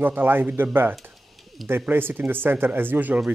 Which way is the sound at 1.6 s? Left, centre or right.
Right.